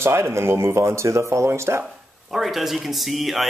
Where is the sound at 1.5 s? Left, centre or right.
Right.